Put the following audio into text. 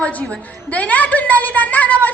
नवजीवन, देण्यातून दलितांना.